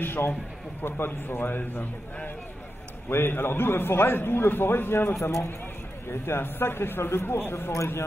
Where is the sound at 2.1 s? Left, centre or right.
Left.